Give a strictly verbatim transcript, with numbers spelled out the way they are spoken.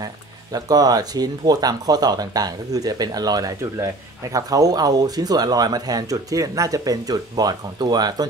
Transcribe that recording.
แล้วก็ชิ้นพวกตามข้อต่อต่างๆ ก็คือจะเป็นอลลอยหลายจุดเลยนะครับเขาเอาชิ้นส่วนอลลอยมาแทนจุดที่น่าจะเป็นจุดบอดของตัวต้น